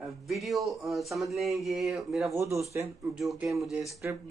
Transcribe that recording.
Video समझ लें ये मेरा वो दोस्त है जो कि मुझे स्क्रिप्ट।